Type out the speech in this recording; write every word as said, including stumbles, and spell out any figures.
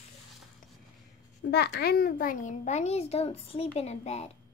But I'm a bunny, and bunnies don't sleep in a bed.